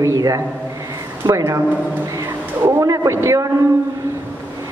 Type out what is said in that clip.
Vida. Bueno, una cuestión.